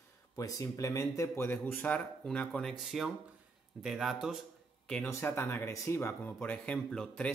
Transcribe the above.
Pues simplemente puedes usar una conexión de datos que no sea tan agresiva, como por ejemplo 3